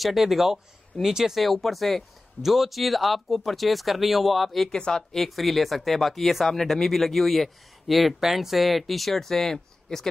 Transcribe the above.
शर्टें दिखाओ, नीचे से ऊपर से जो चीज़ आपको परचेज़ करनी हो वो आप एक के साथ एक फ्री ले सकते हैं। बाकी ये सामने डमी भी लगी हुई है, ये पैंट्स हैं, टी शर्ट्स हैं, इसके।